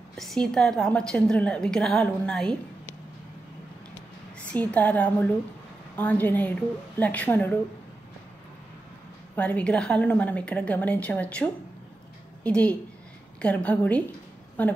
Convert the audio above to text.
సీతారామచంద్రుల విగ్రహాలు ఉన్నాయి. సీతారాములు, ఆంజనేయుడు, లక్ష్మణుడు వారి విగ్రహాలను మనం ఇక్కడ గమనించవచ్చు. ఇది గర్భగుడి. మన.